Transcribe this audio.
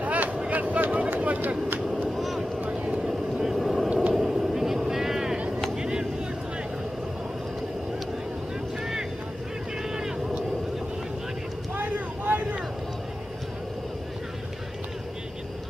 We gotta start moving quicker. Wider, wider.